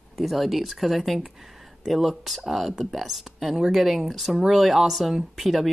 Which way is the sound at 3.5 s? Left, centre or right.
Centre.